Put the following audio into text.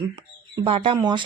বাটা মশলা।